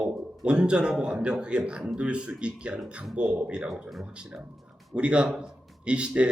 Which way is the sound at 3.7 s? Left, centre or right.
Centre.